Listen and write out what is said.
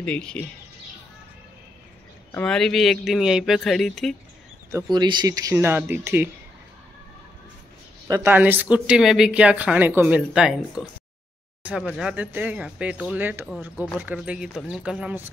देखिए हमारी भी एक दिन यहीं पे खड़ी थी तो पूरी सीट खिंडा दी थी। पता नहीं स्कूटी में भी क्या खाने को मिलता है इनको। ऐसा बजा देते हैं यहाँ पे टॉयलेट, और गोबर कर देगी तो निकलना मुश्किल।